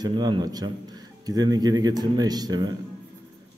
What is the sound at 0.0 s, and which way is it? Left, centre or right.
Speech, centre.